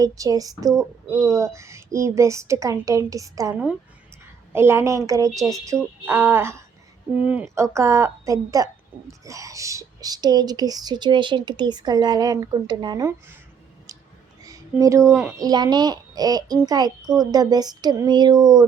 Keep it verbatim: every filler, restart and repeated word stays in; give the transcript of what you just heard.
చేస్తూ ఈ best content ఇస్తాను. ఇలానే ఎంకరేజ్ చేస్తూ ఒక పెద్ద స్టేజ్కి, సిచ్యువేషన్కి తీసుకెళ్ళాలి అనుకుంటున్నాను. మీరు ఇలానే ఇంకా ఎక్కువ the best మీరు.